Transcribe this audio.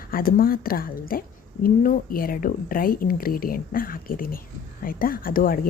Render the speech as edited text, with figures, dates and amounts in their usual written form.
ಅದು ಮಾತ್ರ ಅಲ್ಲದೆ ಇನ್ನೂ ಎರಡು ಡ್ರೈ ಇಂಗ್ರೀಡಿಯೆಂಟ್ನ ಹಾಕಿದ್ದೀನಿ, ಆಯಿತಾ? ಅದು ಅಡುಗೆ.